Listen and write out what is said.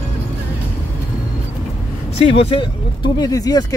Sim, tu me dizias que